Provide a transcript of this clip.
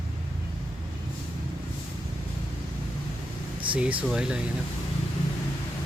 สีสวยเลยนะครับ